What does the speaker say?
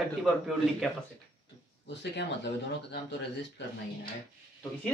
Reactive और purely capacitive. उससे क्या मतलब है, दोनों का काम तो रेजिस्ट करना ही है। तो इसी।